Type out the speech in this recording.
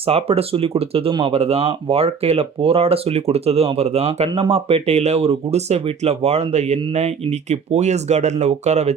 சாப்பிட சொல்லி கொடுத்ததும் அவர் தான், வாழ்க்கையில போராட சொல்லி கொடுத்ததும் அவர் தான். கண்ணம்மாப்பேட்டையில ஒரு குடிசை வீட்டுல வாழ்ந்த என்ன இன்னைக்கு போயஸ் கார்டன்ல உட்கார.